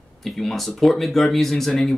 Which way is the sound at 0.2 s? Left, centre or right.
Centre.